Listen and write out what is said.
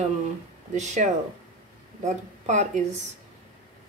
The shell, that part is.